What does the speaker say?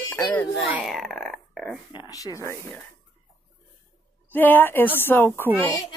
Yeah, she's right here. That is so cool.